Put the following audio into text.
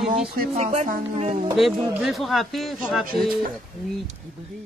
Koman ou prépar sa, nou ? Mé boul blé, fo rapé, fo rapé. Oui.